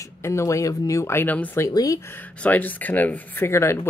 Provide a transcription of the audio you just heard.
in the way of new items lately, so I just kind of figured I'd